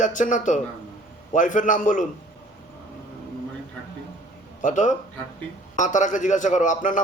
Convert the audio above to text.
যাচ্ছেন না তো? না না। ওয়াইফের নাম বলুন। আনুমানিক 30। কত? 30। মা তারাকে জিজ্ঞাসা করো। আপনার নাম?